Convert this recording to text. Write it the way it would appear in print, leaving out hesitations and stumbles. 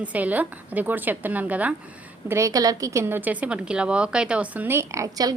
Sale అది కూడా చెప్తున్నాను కదా. గ్రే కలర్కి కింద వచ్చేసి మనకి ఇలా వర్క్ అయితే వస్తుంది. యాక్చువల్.